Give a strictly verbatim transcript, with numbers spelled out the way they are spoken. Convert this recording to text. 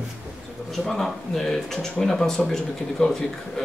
Proszę pana, czy przypomina pan sobie, żeby kiedykolwiek